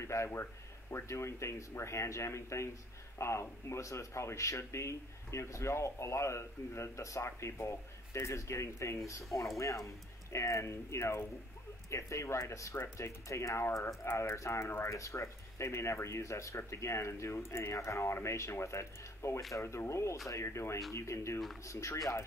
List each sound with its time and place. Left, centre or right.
0.0 s speech: left
12.7 s speech: left